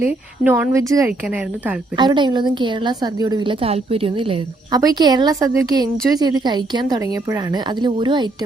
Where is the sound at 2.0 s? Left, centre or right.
Centre.